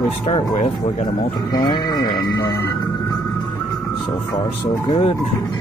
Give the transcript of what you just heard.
We start with, we got a multiplier, and so far so good.